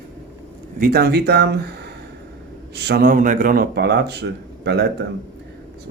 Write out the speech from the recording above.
Witam, witam. Szanowne grono palaczy peletem.